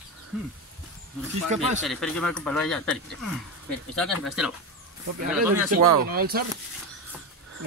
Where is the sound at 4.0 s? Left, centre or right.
Centre.